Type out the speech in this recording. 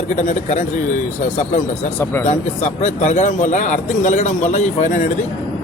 Circuit అనేది current supply ఉంటుంది sir. Supply. దానికి సప్లై తగలడం వల్ల, అర్థింగ్ తగలడం వల్ల ఈ ఫైర్ అనేది.